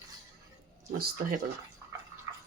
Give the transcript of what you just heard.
मस्त हे बघा.